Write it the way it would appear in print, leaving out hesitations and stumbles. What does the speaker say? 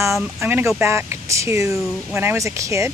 I'm going to go back to when I was a kid.